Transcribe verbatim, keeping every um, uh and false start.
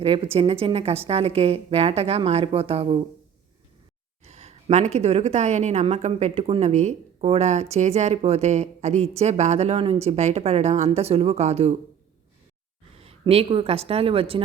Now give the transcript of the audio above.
రేపు చిన్న చిన్న కష్టాలకే వేటగా మారిపోతావు. మనకి దొరుకుతాయని నమ్మకం పెట్టుకున్నవి కూడా చేజారిపోతే అది ఇచ్చే బాధలో నుంచి బయటపడడం అంత సులువు కాదు. నీకు కష్టాలు వచ్చిన.